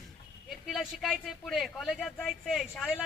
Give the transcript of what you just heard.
एकटीला शिकायचंय, पुढे कॉलेजात जायचंय, शाळेला.